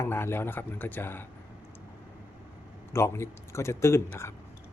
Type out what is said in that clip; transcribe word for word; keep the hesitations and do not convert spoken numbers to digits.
นานแล้วนะครับ มันก็จะ ดอกมันก็จะตื้นนะครับ